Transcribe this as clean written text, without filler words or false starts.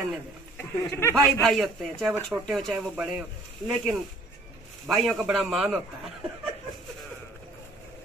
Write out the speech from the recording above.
भाई भाई होते हैं, चाहे वो छोटे हो चाहे वो बड़े हो, लेकिन भाइयों का बड़ा मान होता है।